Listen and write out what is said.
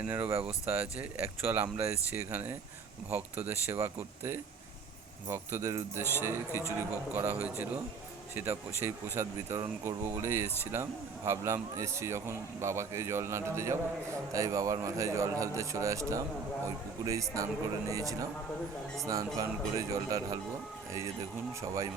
লাইনেরও ব্যবস্থা আছে। অ্যাকচুয়াল আমরা এসেছি এখানে ভক্তদের সেবা করতে। ভক্তদের উদ্দেশ্যে খিচুড়ি ভোগ করা হয়েছিল, সেই প্রসাদ বিতরণ করব বলেই এসেছিলাম। ভাবলাম এসছি যখন বাবাকে জল না ঢেলে যাব, তাই বাবার মাথায় জল ঢালতে চলে আসলাম। ওই পুকুরেই স্নান করে নিয়েছিলাম, স্নান ফান করে জলটা ঢালবো। এই যে দেখুন সবাই।